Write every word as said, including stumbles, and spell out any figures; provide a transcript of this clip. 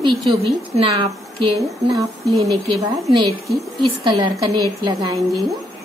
बीचों बीच नाप के नाप लेने के बाद नेट की इस कलर का नेट लगाएंगे।